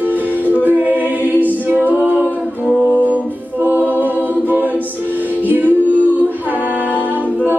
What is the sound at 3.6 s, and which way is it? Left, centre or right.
A capella, right.